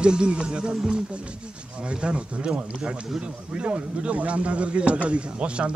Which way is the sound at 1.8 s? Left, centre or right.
Right.